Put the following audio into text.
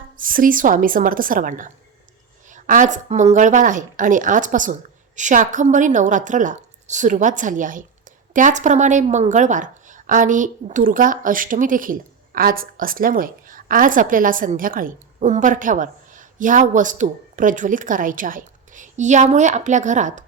श्री स्वामी समर्थ सर्वांना. आज मंगळवार आहे आणि आजपासून शाकंभरी नवरात्रला सुरुवात झाली आहे. त्याचप्रमाणे मंगळवार आणि दुर्गा अष्टमी देखील आज असल्यामुळे आज आपल्याला संध्याकाळी उंबरठ्यावर ह्या वस्तू प्रज्वलित करायच्या आहे. यामुळे आपल्या घरात